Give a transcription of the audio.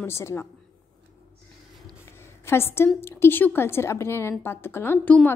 முடிச்சிடலாம். First tissue culture அப்படின்னா என்னென்னு பார்த்துக்கலாம். 2 மார்க்ஸ்.